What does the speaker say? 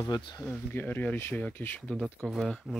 Nawet w GR Yarisie jakieś dodatkowe